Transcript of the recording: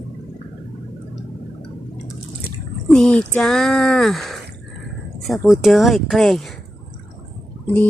นี่จ้า สปูเจอหอยแครง นี